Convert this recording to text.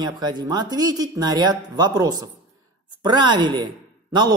Необходимо ответить на ряд вопросов. Вправе ли налоговый